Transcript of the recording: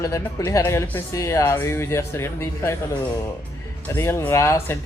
లేదంటే పులిహోర కలిపేసి అవి ఇవి చేస్తారు, కానీ దీంట్లో అయితే రియల్ రా.